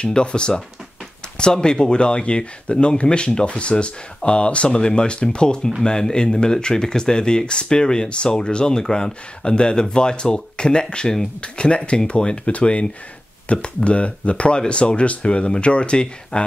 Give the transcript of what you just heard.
Officer. Some people would argue that non-commissioned officers are some of the most important men in the military because they're the experienced soldiers on the ground and they're the vital connecting point between the private soldiers, who are the majority,